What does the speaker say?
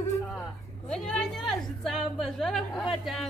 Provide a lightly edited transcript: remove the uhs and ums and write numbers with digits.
Vanyora nyora zvitsamba zvara kuvatanga.